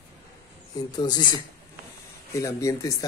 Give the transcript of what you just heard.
Entonces el ambiente está